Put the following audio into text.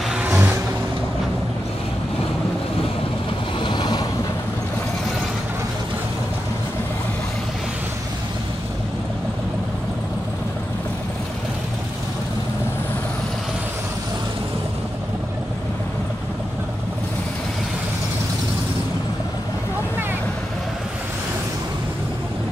(no speech)